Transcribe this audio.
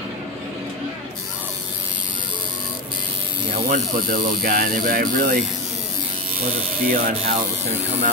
Yeah, I wanted to put that little guy in there, but I really wasn't feeling how it was going to come out.